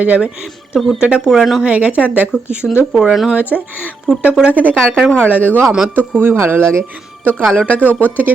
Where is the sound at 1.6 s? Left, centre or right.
Right.